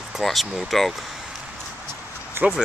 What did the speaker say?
Quite a small dog. It's lovely.